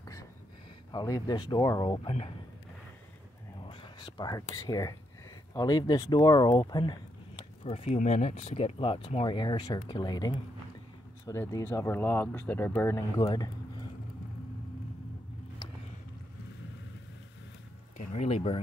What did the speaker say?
I'll leave this door open. Sparks here. I'll leave this door open for a few minutes to get lots more air circulating so that these other logs that are burning good can really burn.